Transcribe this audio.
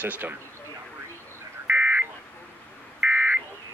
System.